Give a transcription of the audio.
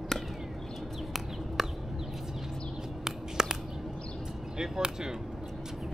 8-4-2.